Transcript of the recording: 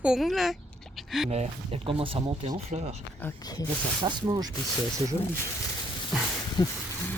ถุงเลย Mais elle commence à monter en fleurs. โอเค Mais ça se mange, puis c'est joli.